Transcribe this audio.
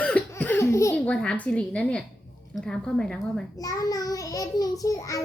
ยิ่งกว่าถามสิรินะเนี่ยเอาถามเข้าใหม่ถามเข้าใหม่ แล้วน้องเอ็ดมินชื่ออะ